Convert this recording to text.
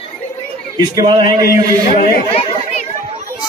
इसके बाद आएंगे यूकेजी वाले।